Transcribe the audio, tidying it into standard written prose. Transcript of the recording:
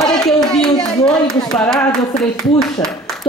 Hora que eu vi os ônibus parados, eu falei, puxa,